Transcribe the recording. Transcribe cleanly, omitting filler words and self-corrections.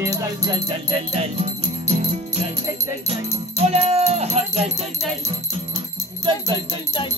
Даль, даль, даль, даль, даль. Даль, даль, даль, даль. Оля! Даль, даль, даль. Даль, даль, даль, даль.